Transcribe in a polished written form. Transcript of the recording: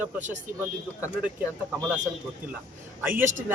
ಪ್ರಶಸ್ತಿ ಬಂದಿದ್ದು ಕನ್ನಡಕ್ಕೆ ಅಂತ ಕಮಲ್ ಹಾಸನ್ ಗೊತ್ತಿಲ್ಲ. ಹೈಯೆಸ್ಟ್.